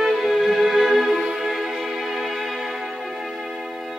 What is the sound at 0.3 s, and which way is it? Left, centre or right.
Music, centre.